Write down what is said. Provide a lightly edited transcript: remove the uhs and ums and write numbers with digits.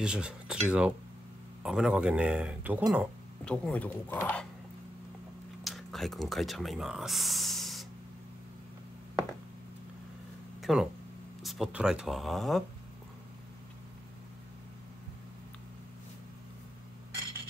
よいしょ、釣り竿危なかけんね。どこ置いとこうか。かいくんかいちゃんもいます。今日のスポットライトは。